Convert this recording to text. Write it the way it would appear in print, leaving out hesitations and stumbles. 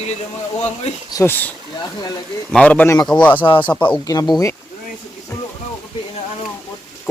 Sus. Mao ra ba ni makawa sa sapa og kinabuhi?